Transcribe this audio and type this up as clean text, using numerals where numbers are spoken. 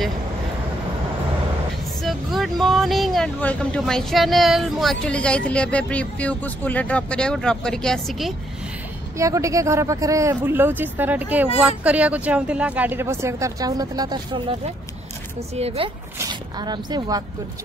So good morning and welcome to my channel. ମୁଁ actually ଯାଇଥିଲି ଏବେ ପିଉକୁ ସ୍କୁଲରେ ଡ୍ରପ୍ କରିବାକୁ। ଡ୍ରପ୍ କରିକି ଆସିକି ୟାକୁ ଟିକେ ଘର ପାଖରେ ବୁଲଉଛି। ତାର ଟିକେ ୱାକ୍ କରିବାକୁ ଚାହୁଁଥିଲା, ଗାଡ଼ିରେ ବସିବାକୁ ତାର ଚାହୁଁନଥିଲା ତା ଷ୍ଟ୍ରୋଲରରେ। ତ ସିଏ ଏବେ ଆରାମସେ ୱାକ୍ କରୁଛି।